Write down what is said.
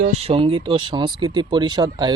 সঙ্গীত ও সংস্কৃতি পরিষদ।